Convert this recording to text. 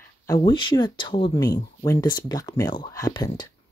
I wish you had told me when this blackmail happened.